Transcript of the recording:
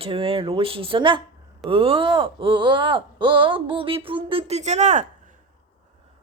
왜 로봇이 있었나? 몸이 붕붕 뜨잖아.